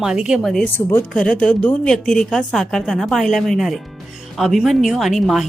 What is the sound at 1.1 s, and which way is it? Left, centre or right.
A woman's voice, centre.